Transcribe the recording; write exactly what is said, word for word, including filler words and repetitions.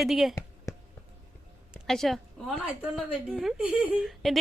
এদিকে আচ্ছা। মনে হয়তো না বেটি। এদিকে।